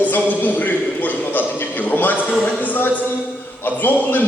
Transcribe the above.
За 1 гривню може надати тільки громадські організації, а ДЗОВ не.